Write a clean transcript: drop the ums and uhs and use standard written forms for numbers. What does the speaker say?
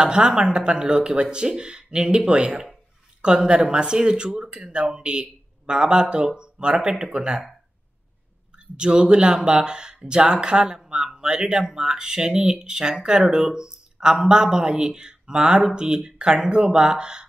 సభామండపంలోకి వచ్చి నిండిపోయారు. కొందరు మసీదు చూరు క్రింద ఉండి బాబాతో మొరపెట్టుకున్నారు. జోగులాంబ, జాఖాలమ్మ, మరిడమ్మ, శని, శంకరుడు, అంబాబాయి, మారుతి, ఖండోబా,